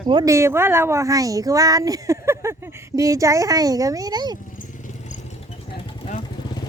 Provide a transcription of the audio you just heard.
โอ้ดีกว่าเราบ่ให้คือว่านี่ ดีใจให้ก็มีได้ เอา